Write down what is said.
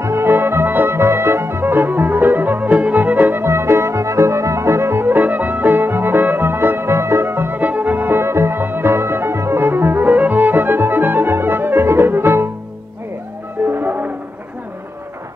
(no speech)